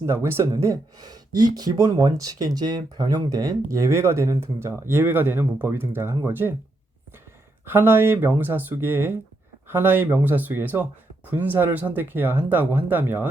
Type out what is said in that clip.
쓴다고 했었는데 이 기본 원칙에 이제 변형된 예외가 되는 문법이 등장한 거지. 하나의 명사 속에서 분사를 선택해야 한다고 한다면.